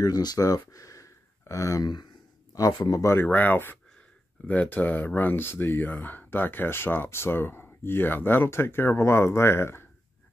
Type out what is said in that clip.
And stuff off of my buddy Ralph that runs the diecast shop. So yeah, that'll take care of a lot of that.